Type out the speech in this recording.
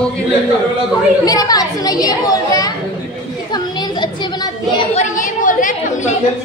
मेरी बात सुनो, ये बोल रहा है कि थंबनेल्स अच्छे बनाती है और ये बोल रहा है थंबनेल।